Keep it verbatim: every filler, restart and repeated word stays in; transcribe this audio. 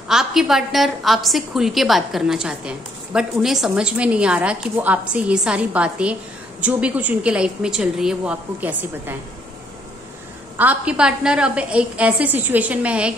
आपके पार्टनर आपसे खुल के बात करना चाहते हैं, बट उन्हें समझ में नहीं आ रहा कि वो आपसे ये सारी बातें जो भी कुछ उनके लाइफ में चल रही है वो आपको कैसे बताएं। आपके पार्टनर अब एक ऐसे सिचुएशन में है।